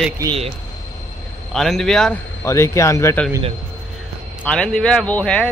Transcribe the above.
एक ये आनंद विहार और एक है आनंद विहार टर्मिनल। आनंद विहार वो है।